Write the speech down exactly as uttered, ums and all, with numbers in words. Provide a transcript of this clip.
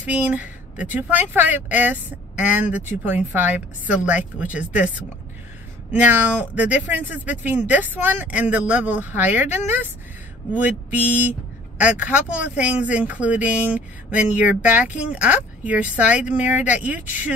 Between the two point five S and the two point five Select, which is this one. Now, the differences between this one and the level higher than this would be a couple of things, including when you're backing up, your side mirror that you choose.